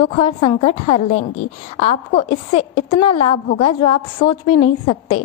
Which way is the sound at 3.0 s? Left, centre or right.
Centre.